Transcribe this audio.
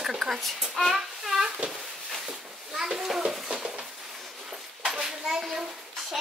Skakać. Aha. Maluch.